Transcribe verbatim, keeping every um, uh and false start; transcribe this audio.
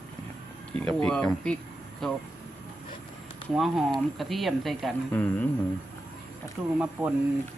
กินกับพริก คั่ว นำ พริกกับหัวหอมกระเทียมใส่กัน อืม ปลาทูมาป่น